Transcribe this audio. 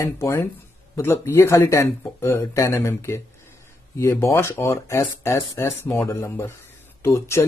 10 point, मतलब ये खाली 10 mm के, ये बॉश और SSS model number. तो चलिए।